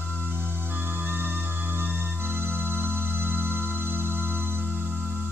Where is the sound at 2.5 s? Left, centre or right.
Right.